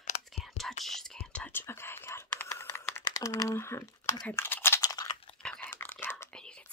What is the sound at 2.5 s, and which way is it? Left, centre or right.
Computer keyboard, left.